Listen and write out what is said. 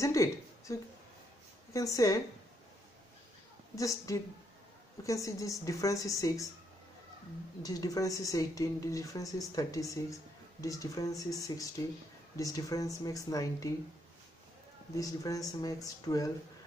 Isn't it? So you can say, just did you can see this difference is 6, this difference is 18, this difference is 36, this difference is 60, this difference makes 90, this difference makes 12.